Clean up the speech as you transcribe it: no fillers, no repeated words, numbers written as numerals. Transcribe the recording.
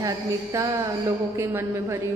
आध्यात्मिकता लोगों के मन में भरी।